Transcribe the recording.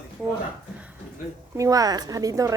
โอ้ มิว่าคันนี้ต้อง